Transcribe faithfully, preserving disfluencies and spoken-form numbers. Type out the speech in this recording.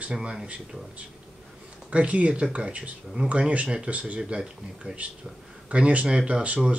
Экстремальных ситуаций. Какие это качества? Ну, конечно, это созидательные качества. Конечно, это осознанность.